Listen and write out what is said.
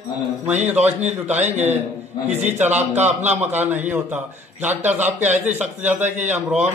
वहीं रोशनी लुटाएंगे, किसी चिराग का अपना मकान नहीं होता। डॉक्टर साहब के ऐसी शख्सियत है कि अमरोहा।